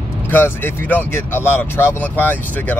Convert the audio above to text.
Because if you don't get a lot of traveling clients, you still get a